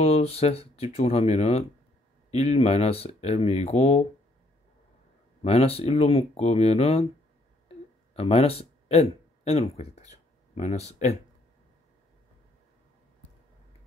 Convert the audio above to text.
곳에 집중을 하면은 1-m이고 마이너스 1로 묶으면은 마이너스 n, n으로 묶어야 되죠. 마이너스 n.